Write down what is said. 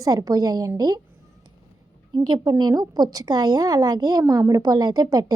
సరిపోయాయండి. ఇంక ఇప్పుడు నేను పుచ్చకాయ అలాగే మామిడి పళ్ళు అయితే.